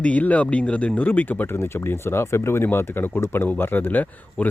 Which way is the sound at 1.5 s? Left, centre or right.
Left.